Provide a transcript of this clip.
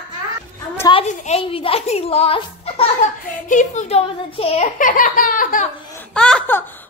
Taj is angry that he lost. He flipped over the chair. Oh.